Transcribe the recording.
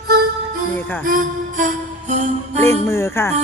นี่ค่ะ เร่งมือค่ะ